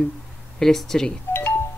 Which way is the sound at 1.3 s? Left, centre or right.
Left.